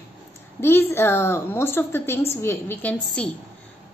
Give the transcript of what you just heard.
These most of the things we can see.